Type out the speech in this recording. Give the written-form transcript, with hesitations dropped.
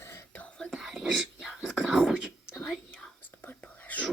То вона рішила, я сказала, хоч, давай я з тобою полежу.